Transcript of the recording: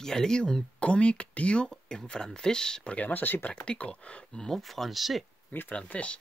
Y he leído un cómic, tío, en francés, porque además así practico. Mon français, mi francés.